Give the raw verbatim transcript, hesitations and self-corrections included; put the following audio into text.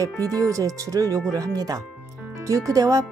비디오 제출을 요구를 합니다. 듀크대와.